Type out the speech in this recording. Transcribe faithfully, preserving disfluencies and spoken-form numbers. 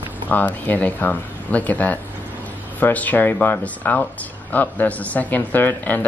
Ah, oh, here they come. Look at that. First cherry barb is out. Up, oh, there's the second, third, and